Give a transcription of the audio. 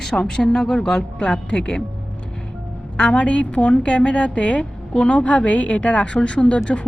Shamshernagar golf club থেকে। আমার এই ফোন ক্যামেরাতে কোনোভাবেই এটার আসল সৌন্দর্য।